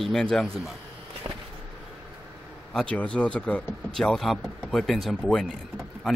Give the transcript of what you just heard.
里面这样子嘛。啊，久了之后这个胶它会变成不会粘。啊。